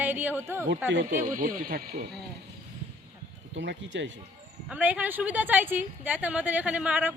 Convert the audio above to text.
Diarrhoea হতো, ভর্তি হতো, তাদেরকে ভর্তি থাকতো। হ্যাঁ। তো তোমরা কি চাইছো? আমরা এখানে সুবিধা চাইছি, যাতে আমাদের এখানে মারা।